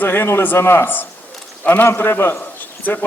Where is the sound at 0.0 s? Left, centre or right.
Left.